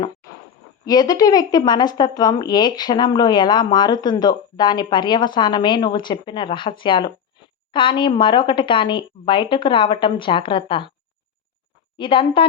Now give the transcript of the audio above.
ఎదుటి వ్యక్తి మనస్తత్వం ఏ క్షణంలో ఎలా మారుతుందో దాని పర్యవసానమే నువ్వు చెప్పిన రహస్యాలు కానీ మరొకటి కానీ బయటకు రావటం జాగ్రత్త. ఇదంతా.